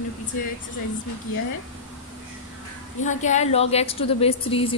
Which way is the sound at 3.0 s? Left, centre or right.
Centre.